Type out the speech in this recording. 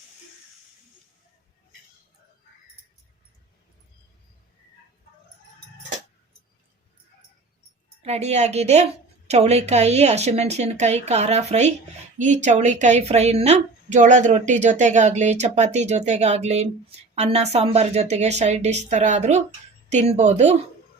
ರೆಡಿಯಾಗಿದೆ ಚೌಳಿಕಾಯಿ ಹಸಿಮೆಣ್ಸಿನ್ಕಾಯಿ ಖಾರ ಫ್ರೈ. ಈ ಚೌಳಿಕಾಯಿ ಫ್ರೈನ ಜೋಳದ ರೊಟ್ಟಿ ಜೊತೆಗಾಗಲಿ, ಚಪಾತಿ ಜೊತೆಗಾಗಲಿ, ಅನ್ನ ಸಾಂಬಾರು ಜೊತೆಗೆ ಸೈಡ್ ಡಿಶ್ ಥರ ಆದರೂ ತಿನ್ಬೋದು.